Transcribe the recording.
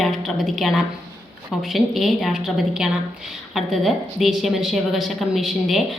രാഷ്ട്രപതിക്കാണ്. Option A രാഷ്ട്രപതിക്കാണ്. അടുത്തത്, ദേശീയ മനുഷ്യാവകാശ കമ്മീഷന്റെ